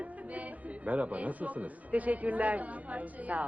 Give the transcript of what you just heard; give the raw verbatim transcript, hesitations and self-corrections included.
Merhaba, nasılsınız? Teşekkürler. Sağ.